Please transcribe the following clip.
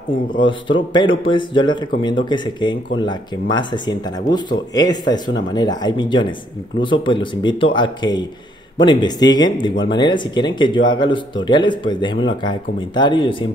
Un rostro, pero pues yo les recomiendo que se queden con la que más se sientan a gusto. Esta es una manera, hay millones. Incluso pues los invito a que, bueno, investiguen. De igual manera, si quieren que yo haga los tutoriales, pues déjenmelo acá en comentarios. Yo siempre